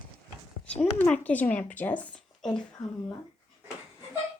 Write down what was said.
Şimdi makyajımı yapacağız. Elif Hanım'la.